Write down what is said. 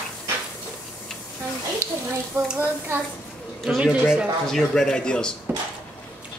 Because of your bread ideals.